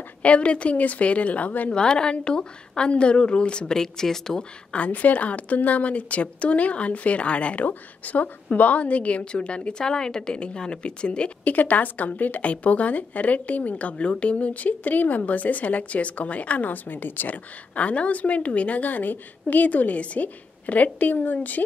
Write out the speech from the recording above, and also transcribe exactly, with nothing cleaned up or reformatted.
Everything is fair in love and war అంటూ అందరూ rules break చేస్తూ అన్ఫేర్ ఆడుతున్నామని చెప్తూనే అన్ఫేర్ ఆడారు. సో బాగుంది గేమ్ చూడడానికి, చాలా ఎంటర్టైనింగ్గా అనిపించింది. ఇక టాస్క్ కంప్లీట్ అయిపోగానే రెడ్ టీమ్ ఇంకా బ్లూ టీమ్ నుంచి త్రీ మెంబర్స్ని సెలెక్ట్ చేసుకోమని అనౌన్స్మెంట్ ఇచ్చారు. అనౌన్స్మెంట్ వినగానే గీతు లేసి రెడ్ టీం నుంచి.